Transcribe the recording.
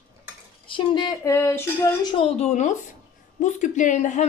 Şimdi şu görmüş olduğunuz buz küplerini de hemen